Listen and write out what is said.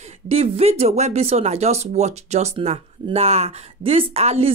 The video wey be so na just watch just now, na this Alice.